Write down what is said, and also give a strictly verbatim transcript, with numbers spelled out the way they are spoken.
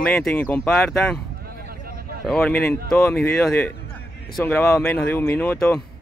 Comenten y compartan. Por favor, miren todos mis videos de, son grabados menos de un minuto.